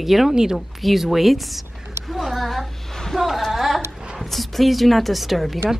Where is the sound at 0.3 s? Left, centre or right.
Right.